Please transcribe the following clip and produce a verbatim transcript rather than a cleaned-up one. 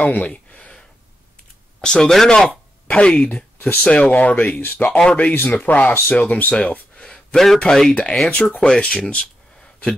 Only. So they're not paid to sell R Vs. The R Vs and the price sell themselves. They're paid to answer questions, to